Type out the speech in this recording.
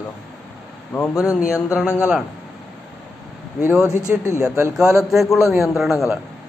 നോമ്പിന് നിയന്ത്രണങ്ങളാണ്, വിരോധിച്ചിട്ടില്ല, തൽക്കാലത്തേക്കുള്ള നിയന്ത്രണങ്ങളാണ്.